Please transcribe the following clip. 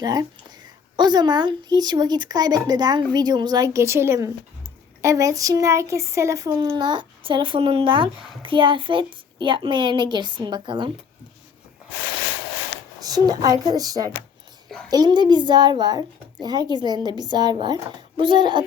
O zaman hiç vakit kaybetmeden videomuza geçelim. Evet, şimdi herkes telefonundan kıyafet yapma yerine girsin bakalım. Şimdi arkadaşlar, elimde bir zar var. Herkesin elinde bir zar var. Bu zarı